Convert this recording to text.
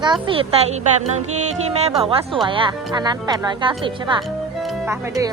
90แต่อีกแบบหนึ่งที่แม่บอกว่าสวยอ่ะ อันนั้น 890 ใช่ป่ะ ไปดูอีก